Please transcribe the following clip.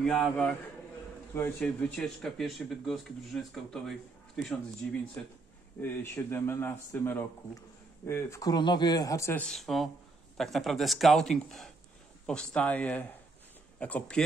Kujawach. Słuchajcie, wycieczka pierwszej bydgoskiej drużyny skautowej w 1917 roku. W Koronowie harcerstwo, tak naprawdę scouting powstaje jako